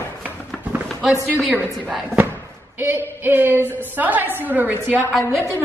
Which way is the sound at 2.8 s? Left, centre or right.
Right.